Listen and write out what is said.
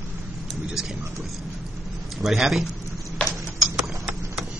that we just came up with. Everybody happy? Okay.